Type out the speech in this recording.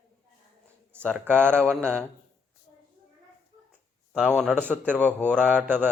ಸರ್ಕಾರವನ್ನು ತಾವು ನಡೆಸುತ್ತಿರುವ ಹೋರಾಟದ.